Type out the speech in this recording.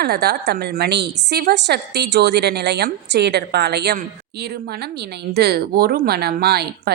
லதா தமிழ்மணி, சிவசக்தி ஜோதிட நிலையம், ஜேடர்பாளையம். இருமனம் இணைந்து ஒரு மனமாய்.